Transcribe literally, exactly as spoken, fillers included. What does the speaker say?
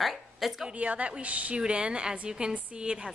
All right, let's go. Studio that we shoot in, as you can see, it has